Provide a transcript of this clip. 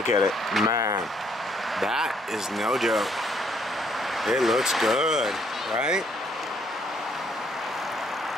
Look at it, man. That is no joke. It looks good, right?